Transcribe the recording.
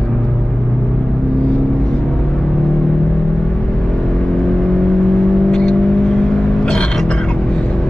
(no speech)